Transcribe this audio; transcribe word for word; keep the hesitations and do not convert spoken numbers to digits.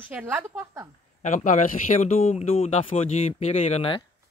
Cheiro lá do portão. Ela parece o cheiro do, do, da flor de pereira, né?